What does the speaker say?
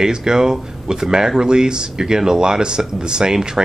Go, with the mag release, you're getting a lot of the same